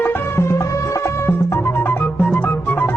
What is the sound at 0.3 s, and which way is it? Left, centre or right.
Music, left.